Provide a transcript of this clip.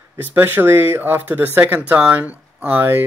Especially after the second time I